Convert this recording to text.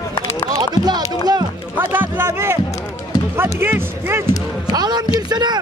Adımla adımla. Hadi Adil abi. Hadi geç geç. Sağlam girsene.